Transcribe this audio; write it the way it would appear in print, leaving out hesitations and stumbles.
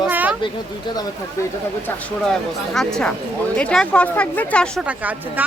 থাকবে এখানে দুইটা দামে থাকবে, এটা থাকবে 400 টাকা গজ থাকবে। আচ্ছা, এটা গজ থাকবে 400 টাকা। আচ্ছা।